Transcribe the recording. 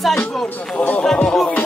Cyborg. Entrambi i gruppi.